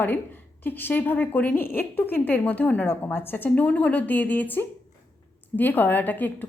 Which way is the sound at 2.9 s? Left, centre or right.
Left.